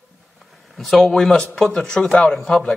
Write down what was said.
And so we must put the truth out in public.